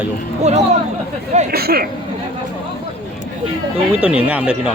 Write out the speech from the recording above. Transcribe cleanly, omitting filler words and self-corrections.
อยู่ อุ้ย ตัวนี้งามเลยพี่น้อง